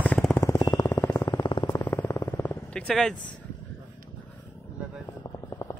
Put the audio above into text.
ठिक छ गाइज।